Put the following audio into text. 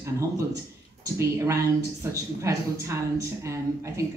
And humbled to be around such incredible talent. I think.